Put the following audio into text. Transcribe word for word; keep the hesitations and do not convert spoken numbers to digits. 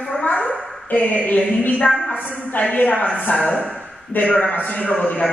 Formado, eh, les invitamos a hacer un taller avanzado de programación y robótica.